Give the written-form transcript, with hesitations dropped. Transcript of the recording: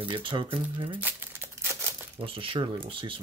Maybe a token, maybe? Most assuredly, we'll see some.